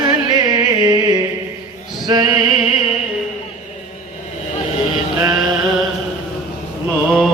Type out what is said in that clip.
আলি সাইয়্যিদিনা।